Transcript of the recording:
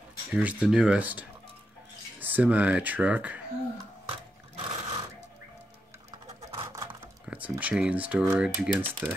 Here's the newest semi-truck. Got some chain storage against the